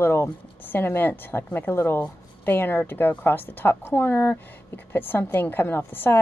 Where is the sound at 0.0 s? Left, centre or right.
Left.